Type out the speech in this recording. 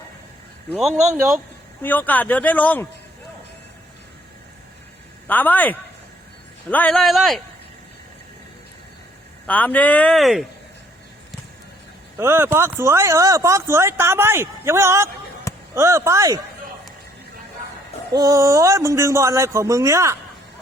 ลงลงเดี๋ยวมีโอกาสเดี๋ยวได้ลง ตามไป ไล่ไล่ไล่ ตามดิ เออป๊อกสวย เออป๊อกสวย ตามไป ยังไม่ออก เออ ไป โอ้ยมึงดึงบอลอะไรของมึงเนี่ย